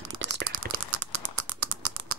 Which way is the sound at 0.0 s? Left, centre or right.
Right.